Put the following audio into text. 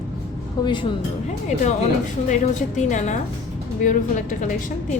খুবই সুন্দর। হ্যাঁ, এটা অনেক সুন্দর। এটা হচ্ছে 3 আনা, বিউটিফুল একটা কালেকশন, 3।